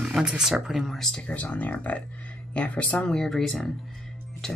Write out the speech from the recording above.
Once I start putting more stickers on there, but yeah, for some weird reason, it